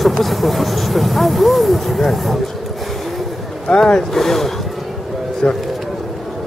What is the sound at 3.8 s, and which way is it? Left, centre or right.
Speech, centre.